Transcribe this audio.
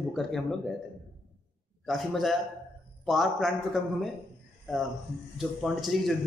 Book करके हम लोग गए थे। काफ़ी मज़ा आया। पावर प्लांट तो कम घूमे, जो पौंडीचेरी की जो।